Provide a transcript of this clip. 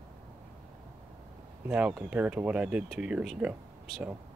Now compared to what I did 2 years ago. So.